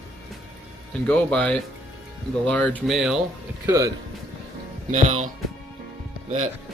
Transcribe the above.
And go by the large male, it could. Now, that